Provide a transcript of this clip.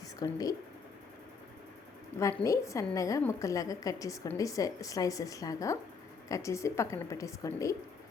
తీసుకోండి. వాటిని సన్నగా ముక్కల్లాగా కట్ చేసుకోండి. స్లైసెస్ లాగా కట్ చేసి పక్కన పెట్టేసుకోండి.